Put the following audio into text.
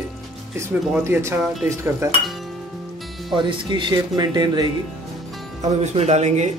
इसमें बहुत ही अच्छा टेस्ट करता है और इसकी शेप मेंटेन रहेगी। अब हम इसमें डालेंगे।